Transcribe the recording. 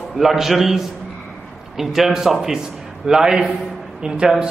luxuries, in terms of his life, in terms